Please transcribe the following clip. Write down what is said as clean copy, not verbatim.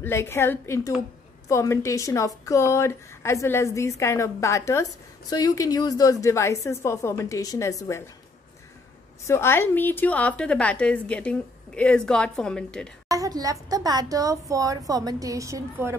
like help into fermentation of curd as well as these kind of batters. So you can use those devices for fermentation as well. So I'll meet you after the batter is got fermented. I had left the batter for fermentation for